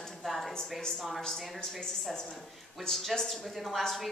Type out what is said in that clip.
Of that is based on our standards-based assessment, which just within the last week.